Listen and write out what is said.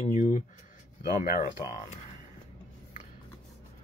The marathon.